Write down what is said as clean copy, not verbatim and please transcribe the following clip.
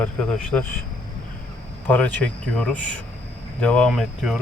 Arkadaşlar, para çek diyoruz. Devam et diyoruz.